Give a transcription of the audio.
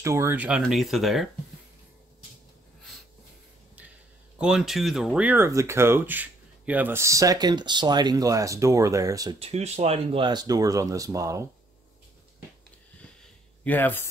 Storage underneath of there. Going to the rear of the coach, you have a second sliding glass door there, so two sliding glass doors on this model. You have